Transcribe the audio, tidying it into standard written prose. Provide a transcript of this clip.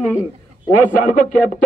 हो सारको कॅप्टन.